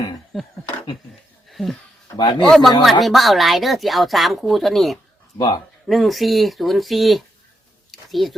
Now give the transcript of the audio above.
บาดนี้ โอ้ บางงวดนี่บ่เอาหลายเด้อ สิเอาสามคู่เท่านี้ บ่ 14 04 40